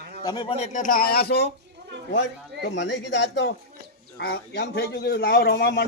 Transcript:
તમે પણ એટલે આયા છો હોય તો મને કીધું આજ તો એમ થઈ ગયું કે લાવો રોમા.